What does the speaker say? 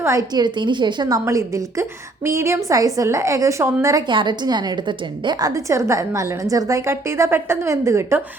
വഴറ്റിയെടുത്തതിന് ശേഷം നമ്മൾ ഇതിലേക്ക് മീഡിയം സൈസുള്ള ഏകദേശം 1.5 ക്യാരറ്റ് ഞാൻ എടുത്തിട്ടുണ്ട്. അത് ചെറുതായി നല്ലോണം ചെറുതായി കട്ട് ചെയ്താൽ പെട്ടെന്ന് വെന്ത് കിട്ടും.